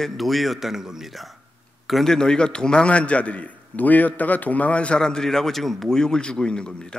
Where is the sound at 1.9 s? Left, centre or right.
Centre.